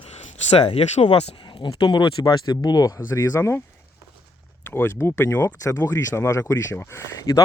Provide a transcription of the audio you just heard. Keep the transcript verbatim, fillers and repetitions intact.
Все, якщо у вас в тому році, бачите, було зрізано, ось був пеньок, це двохрічна, вона вже коричнева. І